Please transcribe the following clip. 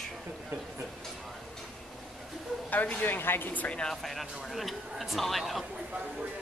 I would be doing high kicks right now if I had underwear on. That's all I know.